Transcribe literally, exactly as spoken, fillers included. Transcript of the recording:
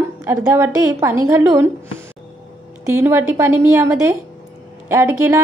अर्धा वाटी पाणी घालून तीन वाटी पाणी मी यामध्ये ॲड केलं.